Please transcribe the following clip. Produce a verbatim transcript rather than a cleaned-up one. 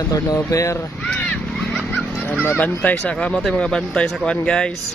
Turnover. Ayan, mabantay sa kamo to yung mga bantay sa kuan, guys.